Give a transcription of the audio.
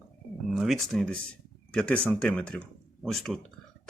На відстані десь 5 см. Ось тут.